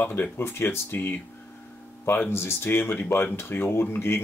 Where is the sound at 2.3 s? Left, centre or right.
Left.